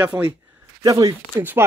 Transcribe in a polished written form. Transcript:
Definitely inspired.